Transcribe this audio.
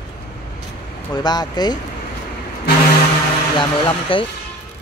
13 kg và 15 kg.